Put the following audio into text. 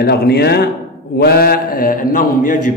الأغنياء، وأنهم يجب.